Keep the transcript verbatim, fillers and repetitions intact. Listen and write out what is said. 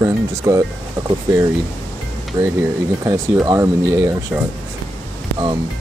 Friend just got a Clefairy right here. You can kind of see her arm in the A R shot. Um,